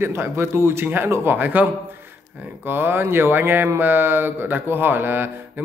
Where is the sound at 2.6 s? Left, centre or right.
Right.